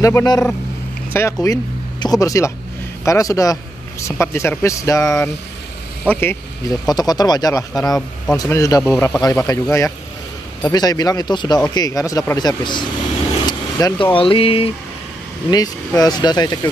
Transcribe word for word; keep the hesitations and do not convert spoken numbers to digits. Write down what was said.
Benar-benar saya akuin cukup bersih lah, karena sudah sempat diservis dan oke gitu. Kotor-kotor wajar lah karena konsumen sudah beberapa kali pakai juga ya. Tapi saya bilang itu sudah oke karena sudah pernah diservis. Dan untuk oli ini uh, sudah saya cek juga.